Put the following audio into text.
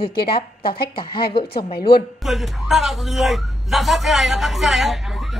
Người kia đáp, tao thách cả hai vợ chồng mày luôn. Tao là người giám sát xe này là các xe này không?